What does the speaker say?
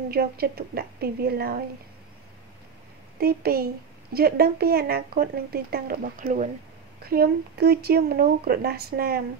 យកចិត្តទុកដាក់ពីវាឡើយ។ ទី2 យល់ដឹងពីអនាគតនិងទីតាំងរបស់ខ្លួន។ ខ្ញុំគឺជាមនុស្សក្រដាសស្នាម។